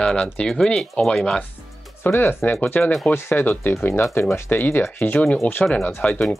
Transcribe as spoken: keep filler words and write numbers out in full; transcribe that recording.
ななんていうふうに思います。それではですね、こちらね、公式サイトっていう風になっておりまして、イデア非常におしゃれなサイトに。